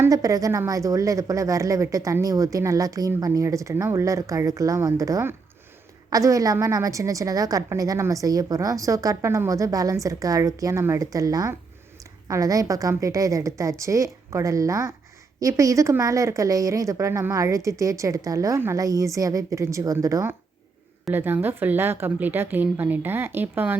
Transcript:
அந்த பிறகு நம்ம இது உள்ளே இது போல் விரலை விட்டு தண்ணி ஊற்றி நல்லா க்ளீன் பண்ணி எடுத்துட்டோம்னா உள்ளே இருக்க அழுக்கெல்லாம் வந்துடும். அதுவும் இல்லாமல் நம்ம சின்ன சின்னதாக கட் பண்ணி தான் நம்ம செய்ய போகிறோம். ஸோ கட் பண்ணும்போது பேலன்ஸ் இருக்க அழுக்கையாக நம்ம எடுத்துடலாம். அவ்வளோதான். இப்போ கம்ப்ளீட்டாக இதை எடுத்தாச்சு குடல்லாம். இப்போ இதுக்கு மேலே இருக்க லேயரும் இது போல் நம்ம அழுத்தி தேய்ச்சி எடுத்தாலும் நல்லா ஈஸியாகவே பிரிஞ்சு வந்துடும். அவ்வளோதாங்க, ஃபுல்லாக கம்ப்ளீட்டாக க்ளீன் பண்ணிட்டேன். இப்போ வந்து.